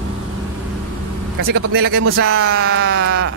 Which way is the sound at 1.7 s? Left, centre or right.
Right.